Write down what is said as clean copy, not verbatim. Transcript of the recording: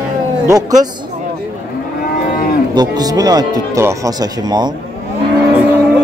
9? 9 million aytib turibdilar xosaki mol.